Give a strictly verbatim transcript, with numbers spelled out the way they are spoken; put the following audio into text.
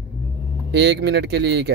एक मिनट के लिए।